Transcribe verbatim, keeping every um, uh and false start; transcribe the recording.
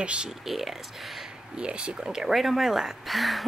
There she is. Yeah, she's gonna get right on my lap.